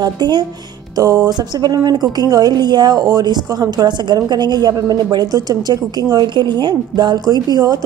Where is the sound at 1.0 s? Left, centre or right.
Right.